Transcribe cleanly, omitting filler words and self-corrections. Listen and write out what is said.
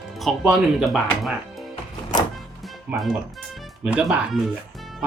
ของปลอมเนี่ยมันจะบางมาก บางแบบเหมือนจะบาดมืออะ